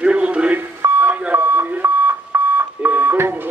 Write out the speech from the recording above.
Niels op 3, Anja op 4, Erik Boven.